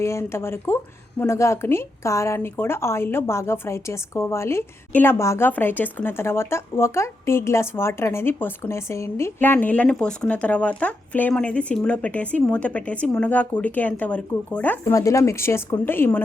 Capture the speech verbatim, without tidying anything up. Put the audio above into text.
పోయేంత వరకు మునగాకుని, కారాన్ని కూడా ఆయిల్లో బాగా ఫ్రై చేసుకోవాలి. ఇలా బాగా ఫ్రై చేసుకున్న తర్వాత ఒక tea glass water అనేది పోసుకునేసేయండి. ఇలా నీళ్ళని పోసుకున్న తర్వాత ఫ్లేమ్ అనేది సిమ్లో పెట్టేసి మూత పెట్టేసి మునగాకు ఉడికేంత వరకు కూడా మధ్యలో మిక్స్ చేసుకుంటూ ఈ మునగ.